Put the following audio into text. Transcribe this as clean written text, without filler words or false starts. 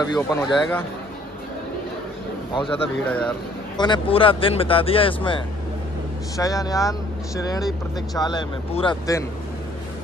अभी ओपन हो जाएगा। बहुत ज़्यादा भीड़ है यार। उन्होंने पूरा दिन बिता दिया इसमें, शयनयान श्रेणी प्रतीक्षालय में पूरा दिन।